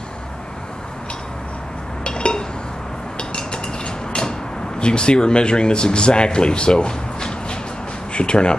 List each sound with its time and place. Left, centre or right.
2.0 s a sound: left
3.2 s dishes: left
4.7 s speech: left